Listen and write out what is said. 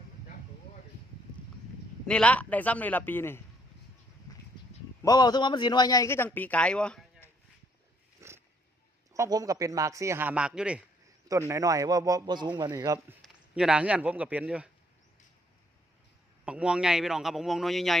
นี่ละ ได้ส่ำนี่ละปีนี่ บ่เว้าถึงว่ามันสิหน่วยใหญ่คือจั่งปีกายบ่ ของผมก็เป็นหมากสี่ห้าหมากอยู่เด้ ต้นน้อยๆ บ่สูงปานนี้ครับ อยู่หน้าเฮือนผมก็เป็นอยู่ บักม่วงใหญ่พี่น้องครับ บักม่วงหน่วยใหญ่